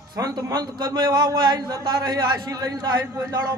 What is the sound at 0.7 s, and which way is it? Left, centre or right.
A man's voice, right.